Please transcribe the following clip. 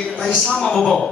Taisama mabo.